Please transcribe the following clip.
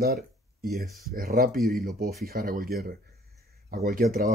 Y es rápido y lo puedo fijar a cualquier trabajo.